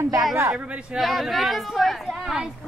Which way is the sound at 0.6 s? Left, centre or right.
Right.